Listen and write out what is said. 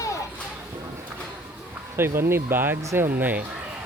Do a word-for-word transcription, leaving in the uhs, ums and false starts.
So ఇవన్నీ బ్యాగ్సే ఉన్నాయి.